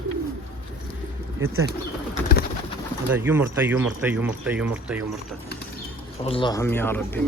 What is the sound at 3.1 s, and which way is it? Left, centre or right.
Speech, centre.